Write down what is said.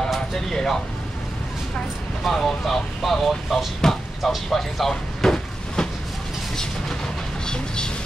来，这你的哦。150找150找400，找400先找。